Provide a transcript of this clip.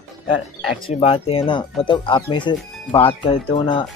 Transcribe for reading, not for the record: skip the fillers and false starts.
यार एक्चुअली बात ये है ना, मतलब आप मेरे से बात करते हो ना।